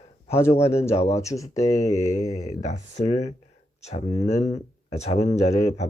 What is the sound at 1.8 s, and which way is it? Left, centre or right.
Speech, left.